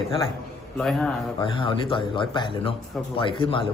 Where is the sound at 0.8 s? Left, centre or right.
Centre.